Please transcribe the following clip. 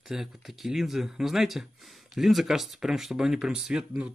Так, вот такие линзы. Ну, знаете, линзы, кажется, прям, чтобы они прям свет, ну,